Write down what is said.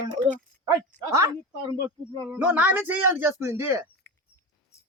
ఆ? నువ్వు నా మీద చెయ్యాలి చేసుకునింది.